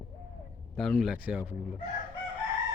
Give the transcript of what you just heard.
দারুণ লাগছে জবা ফুলগুলো।